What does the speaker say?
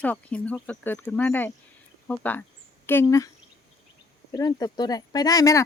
ซอกหินเขาก็เกิดขึ้นมาได้ เขาก็เก่งนะ เจริญเติบโตได้ ไปได้ไหมล่ะ?